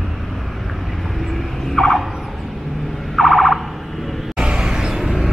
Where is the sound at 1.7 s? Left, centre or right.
Centre.